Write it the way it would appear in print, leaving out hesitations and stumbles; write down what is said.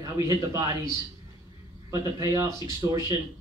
How we hid the bodies, but the payoffs, extortion.